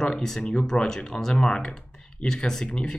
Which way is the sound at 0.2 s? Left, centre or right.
Centre.